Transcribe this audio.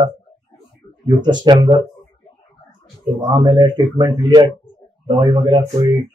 Uterus के अंदर। तो वहाँ मैंने ट्रीटमेंट लिया, दवाई वगैरह कोई।